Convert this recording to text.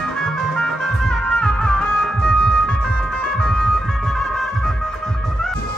(no speech)